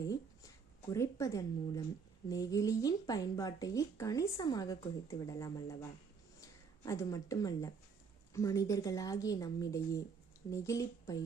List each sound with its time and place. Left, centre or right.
0.0 s speech: centre